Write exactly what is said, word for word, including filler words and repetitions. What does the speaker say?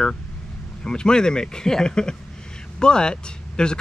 How much money they make. Yeah. But there's a